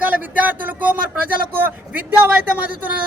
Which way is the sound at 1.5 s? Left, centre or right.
Centre.